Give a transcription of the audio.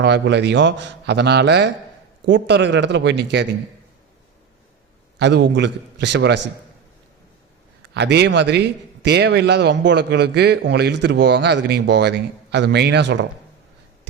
வாய்ப்புகள் அதிகம். அதனால் கூட்டம் இருக்கிற இடத்துல போய் நிற்காதீங்க. அது உங்களுக்கு ரிஷபராசி. அதே மாதிரி தேவையில்லாத வம்பு வழக்குகளுக்கு உங்களை இழுத்துட்டு போவாங்க, அதுக்கு நீங்கள் போகாதீங்க. அது மெயினாக சொல்கிறோம்.